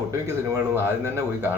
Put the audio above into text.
ഒട്ടുമിക്ക സിനിമകളും ആദ്യം തന്നെ പോയി കാണും.